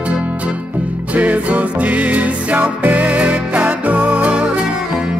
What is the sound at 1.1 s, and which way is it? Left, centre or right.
Music, right.